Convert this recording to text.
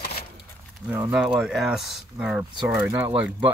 You know, not like ass, or sorry, not like butt.